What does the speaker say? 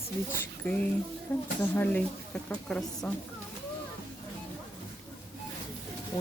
Свічки. Та взагалі така краса.